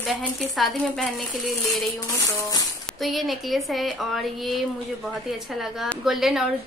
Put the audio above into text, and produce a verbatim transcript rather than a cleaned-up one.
बहन की शादी में पहनने के लिए ले रही हूँ। तो तो ये नेकलेस है और ये मुझे बहुत ही अच्छा लगा। गोल्डन और।